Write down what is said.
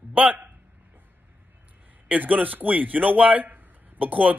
But it's going to squeeze. You know why? Because